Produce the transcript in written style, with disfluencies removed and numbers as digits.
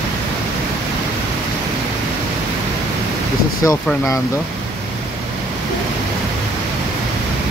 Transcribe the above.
This is San Fernando.